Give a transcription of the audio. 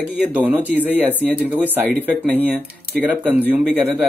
कि ये दोनों चीजें ही ऐसी हैं जिनका कोई साइड इफेक्ट नहीं है कि अगर आप कंज्यूम भी कर रहे हैं तो।